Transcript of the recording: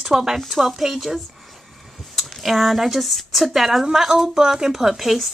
12 by 12 pages. And I just took that out of my old book and put paste.